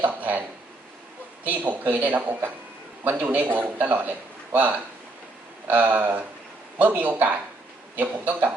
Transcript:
ตอบแทน ที่ผมเคยได้รับโอกาส มันอยู่ในหัวผมตลอดเลยว่า เมื่อมีโอกาส เดี๋ยวผมต้องกลับ